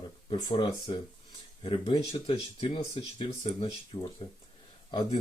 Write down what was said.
Перфорація гребенчата 14, 14, 1 четверта. 1.